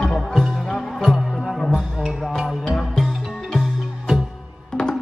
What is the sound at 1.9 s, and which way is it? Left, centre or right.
Music, centre.